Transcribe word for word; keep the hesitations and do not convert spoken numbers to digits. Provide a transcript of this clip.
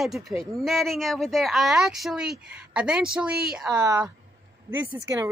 Had to put netting over there. I actually, eventually, uh, this is gonna